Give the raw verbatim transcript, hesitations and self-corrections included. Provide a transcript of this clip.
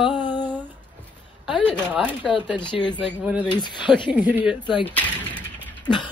Uh, I don't know. I felt that she was like one of these fucking idiots, like.